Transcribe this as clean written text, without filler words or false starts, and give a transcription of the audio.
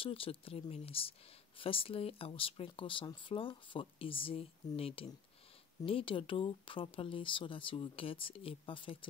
2 to 3 minutes. Firstly, I will sprinkle some flour for easy kneading. Knead your dough properly so that you will get a perfect.